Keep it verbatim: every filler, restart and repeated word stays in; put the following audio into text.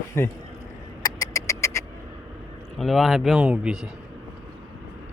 એટલે વાહે ભેહું ઊભી છે.